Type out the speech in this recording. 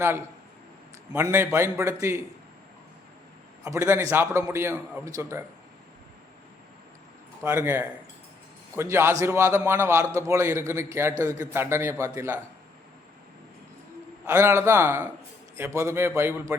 மண்ணை பயன்படுத்தி அப்படி தான் நீ சாப்பிட முடியும் அப்படின்னு சொல்கிறார். பாருங்க, கொஞ்சம் ஆசீர்வாதமான வார்த்தை போல் இருக்குன்னு கேட்டதுக்கு தண்டனையை பார்த்தீங்களா? அதனால தான் எப்போதுமே பைபிள்.